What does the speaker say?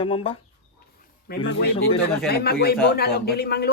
Man ba? May magway Dito man siya nagpuyo may magway bunal og sa kuwan. dili.